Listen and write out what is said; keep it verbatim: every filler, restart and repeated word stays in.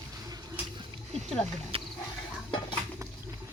কিচ্ছু লাগবে না।